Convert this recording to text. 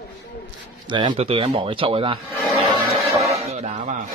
Để em từ từ em bỏ cái chậu này ra, đưa đá vào.